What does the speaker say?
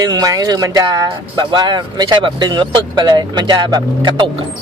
ดึงมาก็คือมันจะแบบว่าไม่ใช่แบบดึงแล้วปึกไปเลย มันจะแบบกระตุกอะ